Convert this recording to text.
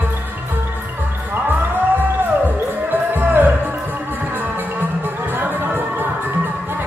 เอา